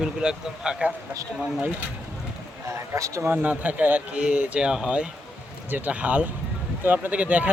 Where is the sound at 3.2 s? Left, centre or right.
Right.